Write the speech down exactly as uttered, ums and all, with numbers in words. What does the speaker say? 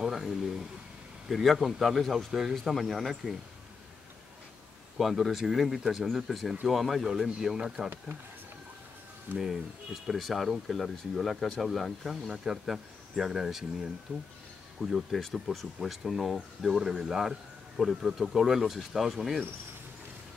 Ahora, le quería contarles a ustedes esta mañana que cuando recibí la invitación del presidente Obama, yo le envié una carta. Me expresaron que la recibió la Casa Blanca, una carta de agradecimiento, cuyo texto, por supuesto, no debo revelar por el protocolo de los Estados Unidos.